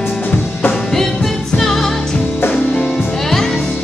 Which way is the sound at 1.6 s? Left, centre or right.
Centre.